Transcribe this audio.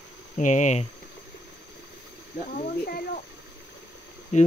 Nge. Bawang selok.